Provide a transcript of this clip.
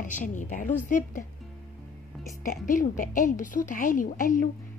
علشان يبيع له الزبدة. استقبله البقال بصوت عالي وقال له: